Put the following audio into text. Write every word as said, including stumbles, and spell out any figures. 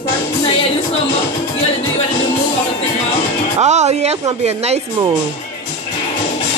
No, yeah, do slow mo. You gotta do, you gotta do moonwalk, I think, Mom. Oh, yeah, it's gonna be a nice moon.